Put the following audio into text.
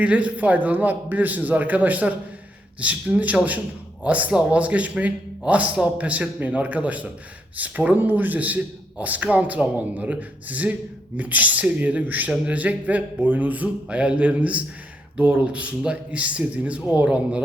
Faydalanabilirsiniz arkadaşlar. Disiplinli çalışın. Asla vazgeçmeyin. Asla pes etmeyin arkadaşlar. Sporun mucizesi askı antrenmanları sizi müthiş seviyede güçlendirecek ve boyunuzu hayalleriniz doğrultusunda istediğiniz o oranlara